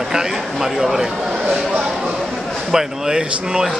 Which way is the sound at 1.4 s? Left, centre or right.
Right.